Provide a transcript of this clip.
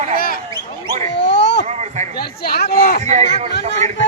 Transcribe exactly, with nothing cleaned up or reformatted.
ಹೋಗ್ರಿ. ಈಸಿಯಾಗಿ ನೋಡಿ ತಮ್ಮ.